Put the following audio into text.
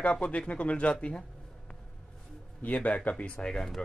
आपको देखने को मिल जाती है, ये बैक का पीस आएगा एम्ब्रॉयडरी।